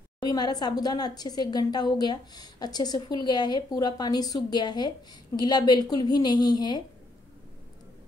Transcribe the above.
अभी हमारा साबूदाना अच्छे से 1 घंटा हो गया, अच्छे से फूल गया है, पूरा पानी सूख गया है, गीला बिल्कुल भी नहीं है।